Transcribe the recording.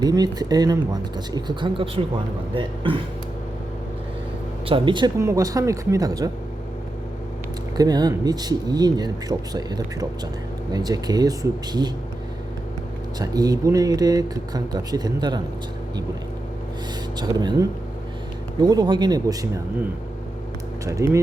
Limit n은 무한대까지 이 극한값을 구하는 건데, 자, 밑의 분모가 3이 큽니다. 그죠? 그러면 밑이 2인 얘는 필요 없어요. 얘도 필요 없잖아요. 그러니까 이제 계수 b, 자, 2분의 1의 극한값이 된다라는 거잖아요. 2분의 1. 자, 그러면 요것도 확인해 보시면, 자, limit.